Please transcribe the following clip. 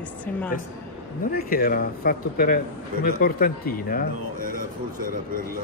Non è che era fatto per come portantina? No, forse era per